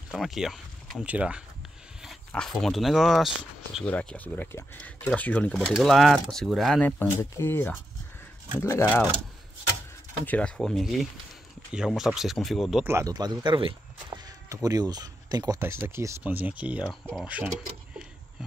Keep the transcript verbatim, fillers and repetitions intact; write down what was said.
Então aqui, ó. Vamos tirar a forma do negócio. Vou segurar aqui, ó. Segurar aqui, ó. Tirar o tijolinho que eu botei do lado pra segurar, né? Pans aqui, ó. Muito legal. Vamos tirar essa forminha aqui. E já vou mostrar pra vocês como ficou do outro lado. Do outro lado eu quero ver. Tô curioso. Tem que cortar isso daqui, esses panzinhos aqui, ó. Ó, chama.